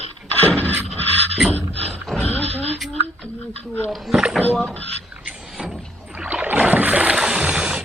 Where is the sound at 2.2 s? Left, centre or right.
Left.